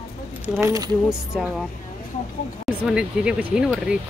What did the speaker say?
Vraiment في المستوى. الزوينات ديالي بغيت غير نوريكم.